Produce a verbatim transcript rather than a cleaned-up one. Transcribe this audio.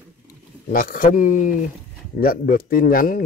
Là không nhận được tin nhắn.